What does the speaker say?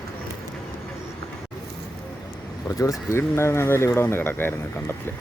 കുറച്ചുകൂടി സ്പീഡ് ഉണ്ടായിരുന്ന എന്തായാലും ഇവിടെ വന്ന് കിടക്കായിരുന്നു കണ്ടത്തിൽ.